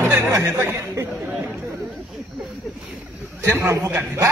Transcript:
Ntibaheza. Je mpamvuga nti.